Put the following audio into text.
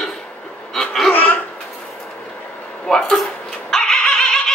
What?